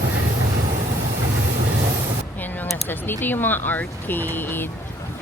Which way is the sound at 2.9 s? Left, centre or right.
Left.